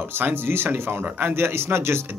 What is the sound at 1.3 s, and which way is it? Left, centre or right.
Speech, right.